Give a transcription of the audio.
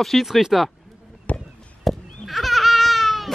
Auf Schiedsrichter.